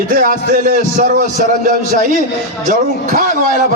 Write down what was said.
इथे असलेले सर्व सरंजामशाही जळून खाक व्हायला.